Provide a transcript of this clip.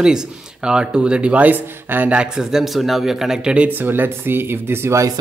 To the device and access them. So now we are connected it. So let's see if this device